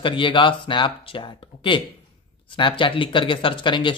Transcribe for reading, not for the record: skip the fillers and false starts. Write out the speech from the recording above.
करिएगा Snapchat. Okay, Snapchat लिख करके सर्च करेंगे।